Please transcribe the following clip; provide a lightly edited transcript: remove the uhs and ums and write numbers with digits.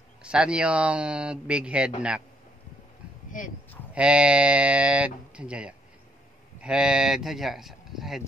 Saan yung big head nak? Head. Head. Head. Head. Head.